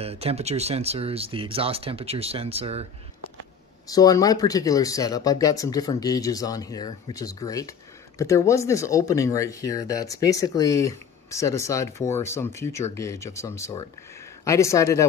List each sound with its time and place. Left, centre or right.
0.0 s speech: centre
3.8 s speech: centre